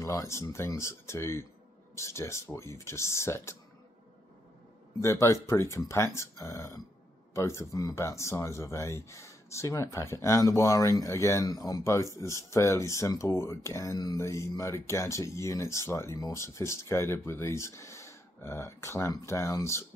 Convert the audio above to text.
Lights and things to suggest what you've just set. They're both pretty compact, both of them about the size of a cigarette packet. And the wiring, again, on both is fairly simple. Again, the Motogadget unit slightly more sophisticated with these clamp downs.